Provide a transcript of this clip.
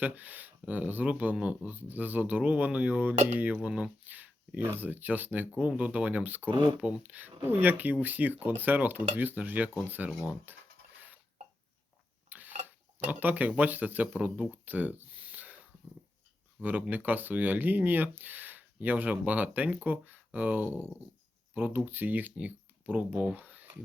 Це зроблено з дезодорованою олією, воно із часником, додаванням, з кропом. Ну, як і у всіх консервах, тут, звісно ж, є консервант. А так, як бачите, це продукт виробника "Своя лінія". Я вже багатенько продукції їхніх пробував.